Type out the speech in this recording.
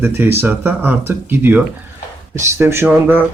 Tesisata artık gidiyor. Sistem şu anda.